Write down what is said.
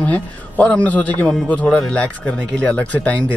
है और हमने सोचा कि मम्मी को थोड़ा रिलैक्स करने के लिए अलग से टाइम दे।